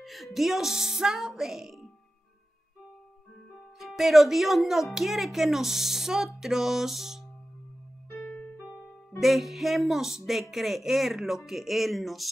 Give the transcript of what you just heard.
Dios sabe. Pero Dios no quiere que nosotros dejemos de creer lo que Él nos